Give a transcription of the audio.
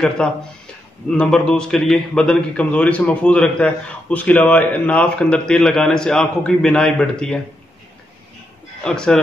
करता। नंबर 2, उसके लिए बदन की कमज़ोरी से महफूज रखता है। उसके अलावा नाफ के अंदर तेल लगाने से आंखों की बिनाई बढ़ती है। अक्सर।